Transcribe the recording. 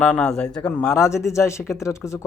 না যায়। যখন মারা যদি যায় সেক্ষেত্রে আর কিছু।